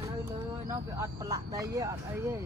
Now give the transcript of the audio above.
នៅលើនោះវាអត់ប្រឡាក់ដីទេអត់អីទេ។